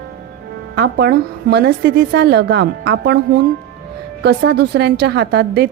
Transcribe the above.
आपण मनस्थितीचा लगाम आपणहून कसा दुसऱ्यांच्या हातात देतो.